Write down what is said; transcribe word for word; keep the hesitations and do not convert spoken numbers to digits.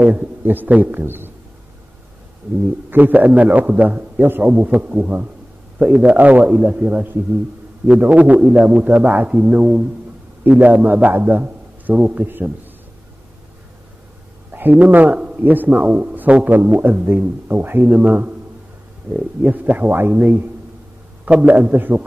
يستيقظ، يعني كيف أن العقدة يصعب فكها، فإذا آوى إلى فراشه يدعوه إلى متابعة النوم إلى ما بعد شروق الشمس. حينما يسمع صوت المؤذن أو حينما يفتح عينيه قبل أن تشرق.